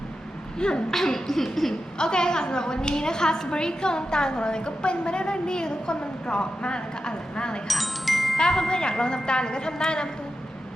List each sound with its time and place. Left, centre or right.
0.6 s a woman's voice: left
0.9 s a sound: centre
2.0 s a woman's voice: left
7.7 s chime: centre
8.4 s a woman's voice: centre